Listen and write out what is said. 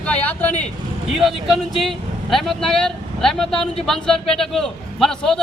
యాత్రని ఈ రోజు ఇక్కడ నుంచి రహమత్ నగర్, రహమత్ నగర్ నుంచి బన్సీలాల్పేటకు మన సోదరు.